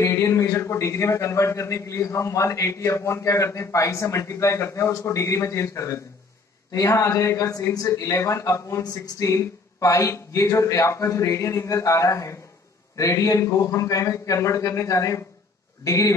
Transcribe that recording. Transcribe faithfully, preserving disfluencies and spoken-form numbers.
Radian major को degree में convert करने के लिए हम one eighty upon क्या करते हैं, पाई से मल्टीप्लाई करते हैं और उसको डिग्री में चेंज कर देते हैं। तो यहाँ आ जाएगा since eleven upon sixteen pi, ये जो आपका जो रेडियन एंगल आ रहा है, रेडियन को हम कहीं में कन्वर्ट करने जा रहे हैं डिग्री।